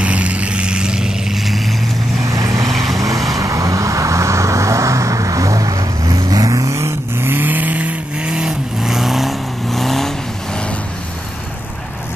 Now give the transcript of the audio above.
(no speech)